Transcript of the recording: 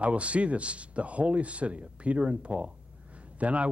I will see this, the holy city of Peter and Paul. Then I